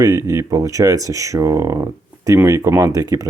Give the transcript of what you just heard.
І виходить, що ті мої команди, які